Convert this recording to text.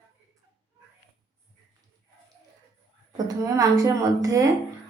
প্রথমে মাংসের মধ্যে